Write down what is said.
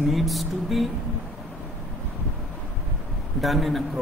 Needs to be done in a